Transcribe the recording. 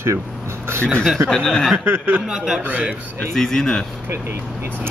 Two. Two pieces. Cut it in half. I'm not that brave. It's easy enough. Cut 8. It's